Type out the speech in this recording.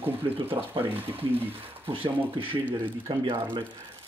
Completo trasparente, quindi possiamo anche scegliere di cambiarle.